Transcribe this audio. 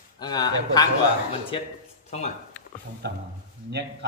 Anh khang của mình chết không ạ? Không tầm. Nhé.